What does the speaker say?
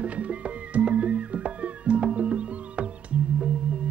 (no speech)